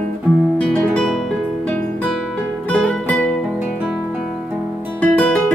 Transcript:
(no speech)